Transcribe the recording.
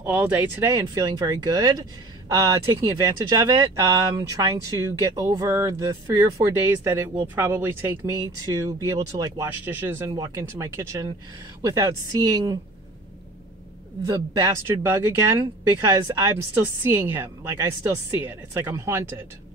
All day today and feeling very good. Taking advantage of it, trying to get over the 3 or 4 days that it will probably take me to be able to like wash dishes and walk into my kitchen without seeing the bastard bug again, because I'm still seeing him. Like, I still see it. It's like I'm haunted.